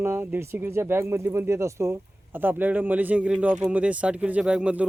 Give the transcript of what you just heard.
150 किलोच्या बॅगमधली पण देत असतो. आता आपल्याकडे मलेशियन ग्रीन डॉर्फमध्ये 60 किलोच्या बॅगमधलं.